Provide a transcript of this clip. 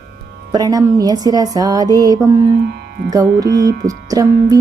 ప్రణమ్య శిరసా దేవం గౌరీపుత్రం.